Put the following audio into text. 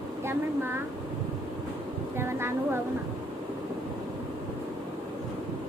এটা আমার মা, এটা আমার নানু বাবু না।